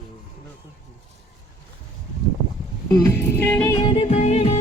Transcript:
ಪ್ರಣಯದ.